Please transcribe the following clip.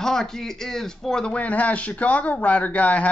Hockey is for the win has Chicago. Rider Guy